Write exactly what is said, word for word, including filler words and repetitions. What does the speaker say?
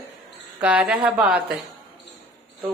कर रहा है बात। तो।